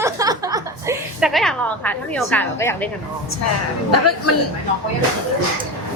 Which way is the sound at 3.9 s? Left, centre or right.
Left.